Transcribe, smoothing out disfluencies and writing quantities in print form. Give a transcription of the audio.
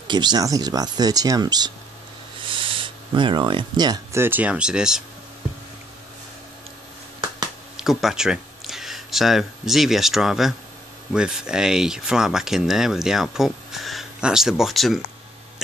Gives out, I think it's about 30 amps. Where are you? Yeah, 30 amps it is. Good battery. So ZVS driver with a flyback in there with the output. That's the bottom.